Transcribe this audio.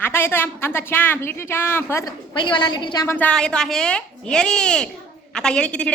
आता येतोय आमचा champ, little champ, first पहिलीवाला little champ आमचा येतो आहे एरिक. आता एरिक किती?